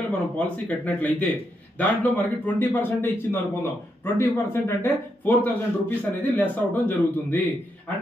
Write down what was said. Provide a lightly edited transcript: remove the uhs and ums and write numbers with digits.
మనం పాలసీ కట్టినట్లయితే దాంట్లో మనకి 20% ఇచ్చింది అనుకుందాం. 20% అంటే 4,000 రూపీస్ అనేది లెస్ అవడం జరుగుతుంది.